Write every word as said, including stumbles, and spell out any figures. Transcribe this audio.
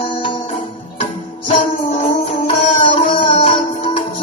ಸಣ್ಣವ.